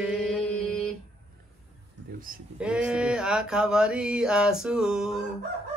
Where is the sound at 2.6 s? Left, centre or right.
Centre.